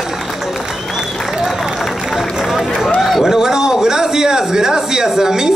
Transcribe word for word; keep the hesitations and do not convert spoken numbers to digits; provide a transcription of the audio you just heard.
Bueno, bueno, gracias, gracias a mis.